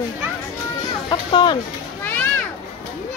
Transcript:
Popcorn.